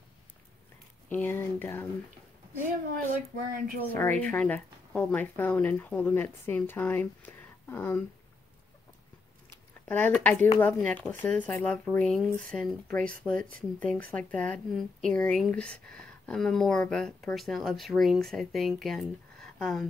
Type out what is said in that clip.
And, Me and I like wearing jewelry. Sorry, trying to hold my phone and hold them at the same time. But I do love necklaces. I love rings and bracelets and things like that, and earrings. I'm more of a person that loves rings, I think, and